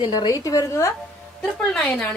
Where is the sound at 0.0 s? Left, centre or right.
Left.